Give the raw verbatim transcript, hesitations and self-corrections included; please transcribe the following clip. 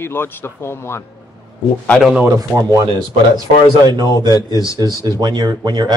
You lodged a Form one. I don't know what a Form one is, but as far as I know, that is, is, is when you're when you're.